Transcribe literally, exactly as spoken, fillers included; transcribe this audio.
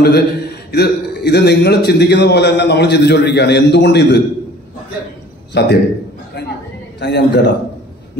ഇത് ഇത് ഇത് നിങ്ങൾ ചിന്തിക്കുന്ന പോലെ തന്നെ നമ്മൾ ചിന്തിച്ചുകൊണ്ടിരിക്കുകയാണ്. എന്തുകൊണ്ട് ഇത് സത്യം? Thank you ചേട്ടാ.